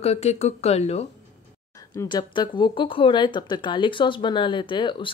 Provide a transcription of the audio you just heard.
करके कुक कर लो। जब तक वो कुक हो रहा है तब तक गार्लिक सॉस बना लेते हैं। उस।